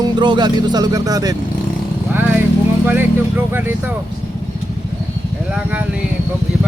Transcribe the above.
Droga dito sa lugar natin? Ay, bumabalik yung droga dito. Kailangan ni iba.